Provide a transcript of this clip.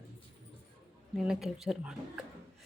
ನೀನು ಕ್ಯಾಪ್ಚರ್ ಮಾಡ್ಬೇಕು.